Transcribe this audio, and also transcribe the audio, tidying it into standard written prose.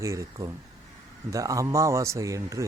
இருக்கும். இந்த அமாவாசை என்று.